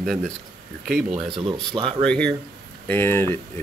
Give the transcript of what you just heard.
And then your cable has a little slot right here, and it